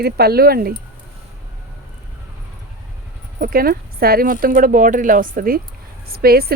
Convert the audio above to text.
ఇది పళ్ళు అండి. ఓకేనా? శారీ మొత్తం కూడా బార్డర్ ఇలా వస్తుంది. స్పేస్.